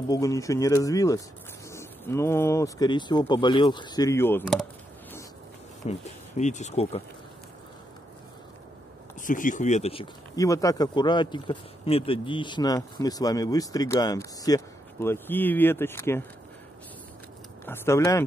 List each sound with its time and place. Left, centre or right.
0.1 s speech: centre
5.9 s speech: left
9.2 s speech: left; by 16.3 s centre
17.6 s speech: centre